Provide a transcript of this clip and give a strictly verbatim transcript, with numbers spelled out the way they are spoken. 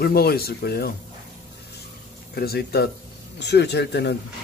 물 먹어 있을 거예요. 그래서 이따 수율 잴 때는.